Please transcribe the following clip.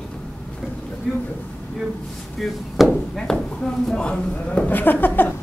ピュピュピュね。